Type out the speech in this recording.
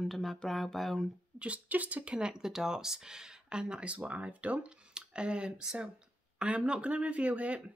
Under my brow bone, just to connect the dots, and that is what I've done. So I am not going to review it.